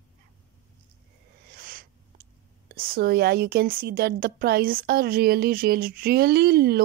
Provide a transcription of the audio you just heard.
So yeah, you can see that the prices are really, really, really low.